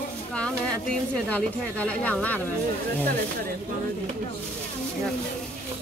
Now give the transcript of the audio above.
ကောင်းတယ်။ အသီးစဒါလေးထည့် ဒါလည်းအရောင်လှတယ်ပဲ။ ဆက်လဲဆက်တယ်။ ကောင်းတယ်။